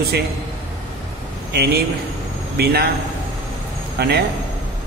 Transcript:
છે એની, બીના અને.